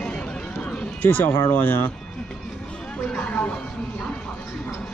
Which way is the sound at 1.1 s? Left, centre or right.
Left.